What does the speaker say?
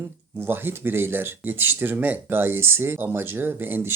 Muvahhid bireyler yetiştirme gayesi, amacı ve endişesi.